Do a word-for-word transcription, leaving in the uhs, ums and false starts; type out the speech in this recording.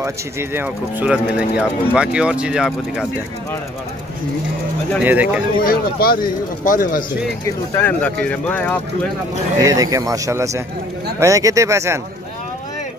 अच्छी चीज़ें और खूबसूरत मिलेंगी आपको। बाकी और चीज़ें आपको दिखाते हैं। ये देखें, ये देखें माशाल्लाह से। भैया कितने पैसे हैं?